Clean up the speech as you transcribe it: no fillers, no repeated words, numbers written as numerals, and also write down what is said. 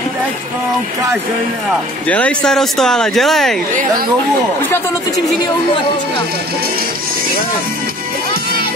Dělej, starosto, ale dělej! Počkat, to natočím z jinýho úhlu, počkat.